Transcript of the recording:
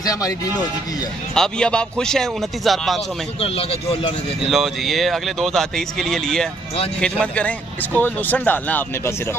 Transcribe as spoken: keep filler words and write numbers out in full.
हमारी डील हो चुकी है। अब ये अब आप खुश हैं उनतीस हजार पाँच सौ में? शुक्र अल्लाह का, जो अल्लाह ने दे दिया। लो जी, ये अगले दो हज़ार तेईस के लिए लिए है। हाँ जी, खिदमत करें। इसको लूसन डालना है आपने बस सिर्फ।